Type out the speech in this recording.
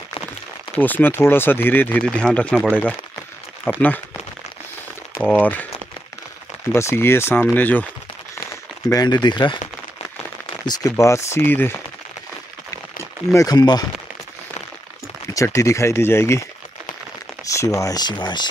तो उसमें थोड़ा सा धीरे धीरे ध्यान रखना पड़ेगा अपना। और बस ये सामने जो बैंड दिख रहा है, इसके बाद सीधे मैं खम्बा चट्टी दिखाई दी जाएगी। शिवाय शिवाय।